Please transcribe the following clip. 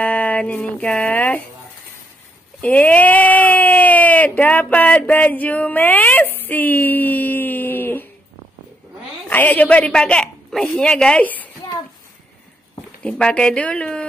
Ini guys. Yeay, dapat baju Messi. Ayo coba dipakai Messi-nya guys. Dipakai dulu.